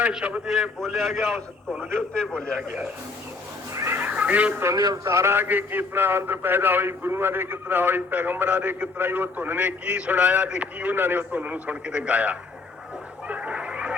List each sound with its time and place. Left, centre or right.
0.1 s a man's voice: right
0.9 s a man's voice: centre
2.0 s a man's voice: centre
2.6 s a man's voice: centre
3.9 s speech: right
4.6 s speech: right
5.4 s a man's voice: right
9.0 s a man's voice: right
10.9 s a man's voice: right
13.2 s cat: right